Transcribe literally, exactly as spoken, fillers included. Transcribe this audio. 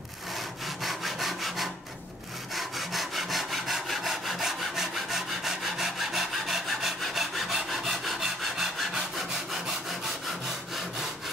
(no speech)